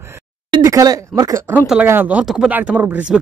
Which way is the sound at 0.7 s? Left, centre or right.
Right.